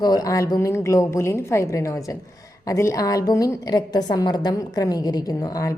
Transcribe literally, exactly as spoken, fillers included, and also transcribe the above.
Albumin, globulin, fibrinogen. അതിൽ albumin രക്തസമ്മർദ്ദം ക്രമീകരിക്കുന്നു.